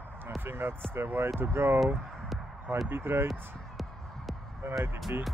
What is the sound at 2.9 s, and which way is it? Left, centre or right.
Speech, right.